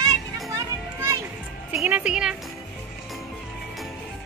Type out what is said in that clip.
Sige na, sige na.